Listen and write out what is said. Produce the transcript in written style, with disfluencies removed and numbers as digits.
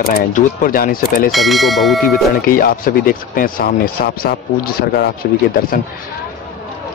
रहे हैं। जोधपुर जाने से पहले सभी को बहुत ही वितरण की। आप सभी देख सकते हैं सामने साफ साफ पूज्य सरकार आप सभी के दर्शन।